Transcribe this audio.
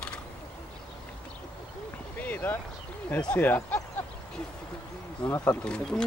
Finita? Eh sì, eh. Non ha fatto.